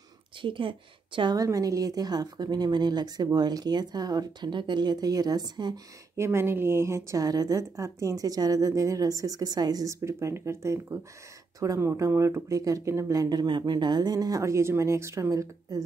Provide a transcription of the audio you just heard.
ठीक है। चावल मैंने लिए थे हाफ कप, इन्हें मैंने अलग से बॉयल किया था और ठंडा कर लिया था। ये रस हैं, ये मैंने लिए हैं 4 अदद। आप 3 से 4 अदद दे दें रस, इसके साइज़ पर डिपेंड करता है। इनको थोड़ा मोटा मोटा टुकड़े करके ना ब्लेंडर में आपने डाल देना है। और ये जो मैंने एक्स्ट्रा मिल्क